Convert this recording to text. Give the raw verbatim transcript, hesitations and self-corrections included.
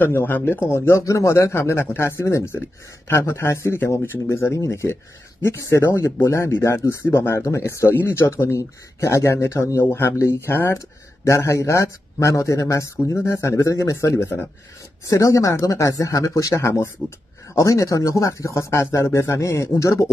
نتانیاهو حمله کن یا جون مادرت حمله نکن، تأثیری نمی‌ذاری. تنها تأثیری که ما می‌تونیم بذاریم اینه که یک صدای بلندی در دوستی با مردم اسرائیل ایجاد کنیم که اگر نتانیاهو حمله ای کرد در حقیقت مناطق مسکونی رو نزنه. بذارید یه مثالی بزنم. صدای مردم غزه همه پشت حماس بود. آقای نتانیاهو وقتی که خواست غزه رو بزنه، اونجا رو با.